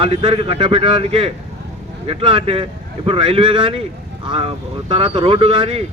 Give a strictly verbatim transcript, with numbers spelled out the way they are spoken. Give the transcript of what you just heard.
వాళ్ళిద్దరికి కట్టబెట్టడానికే ఎట్లా అంటే ఇప్పుడు రైల్వే కానీ, తర్వాత రోడ్డు కానీ.